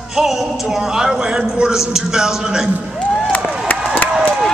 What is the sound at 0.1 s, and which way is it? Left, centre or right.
A man's voice, centre.